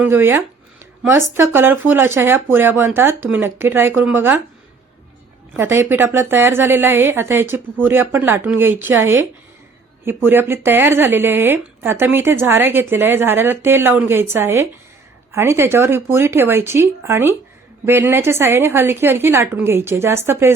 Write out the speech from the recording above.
घेऊया. मस्त कलरफुल अशा ह्या पुऱ्या बनतात, तुम्ही नक्की ट्राय करून बघा. आता हे पीठ आपलं तयार झालेलं आहे. आता ह्याची पुरी आपण लाटून घ्यायची आहे. ही पुरी आपली तयार झालेली आहे. आता मी इथे झाऱ्या घेतलेला आहे. झाऱ्याला तेल लावून घ्यायचं आहे आणि त्याच्यावर ही पुरी ठेवायची आणि बेलण्याच्या साहाय्याने हलकी हलकी लाटून घ्यायची. जास्त प्रेस.